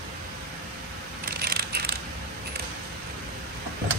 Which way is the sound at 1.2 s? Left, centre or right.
Right.